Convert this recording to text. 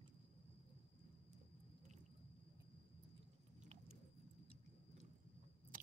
(no speech)